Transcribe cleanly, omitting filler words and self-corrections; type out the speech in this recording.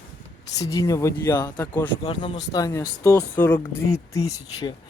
Сидіння водія також в гарному стані. 142 тисячі.